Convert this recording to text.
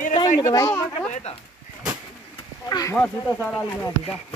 कहाँ हिँडेको भाइ? म छु त सर, अलिक माथि त।